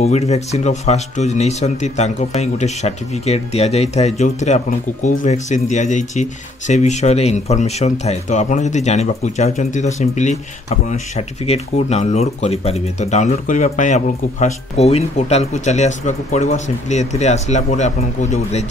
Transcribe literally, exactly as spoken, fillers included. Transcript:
Covid ଭ୍ୟାକ୍ସିନ୍ର first dose ନେଇଛନ୍ତି, ତାଙ୍କ ପାଇଁ ଗୋଟେ ସାର୍ଟିଫିକେଟ୍ ଦିଆଯାଇଥାଏ, ଯେଉଁଥିରେ ଆପଣଙ୍କୁ କେଉଁ ଭ୍ୟାକ୍ସିନ୍ ଦିଆଯାଇଛି ସେ ବିଷୟରେ ଇନଫର୍ମେସନ୍ ଥାଏ। ତ ଆପଣ ଯଦି ଜାଣିବାକୁ ଚାହୁଁଛନ୍ତି, ତ ସିମ୍ପଲି ଆପଣ ସାର୍ଟିଫିକେଟ୍କୁ ଡାଉନଲୋଡ଼୍ କରିପାରିବେ। ତ ଡାଉନଲୋଡ଼୍ କରିବା ପାଇଁ ଆପଣଙ୍କୁ ଫାଷ୍ଟ କୋୱିନ୍ ପୋର୍ଟାଲକୁ ଚାଲି ଆସିବାକୁ ପଡ଼ିବ। ସିମ୍ପଲି ଏଥିରେ ଆସିଲା ପରେ ଆପଣଙ୍କୁ ଯେଉଁ।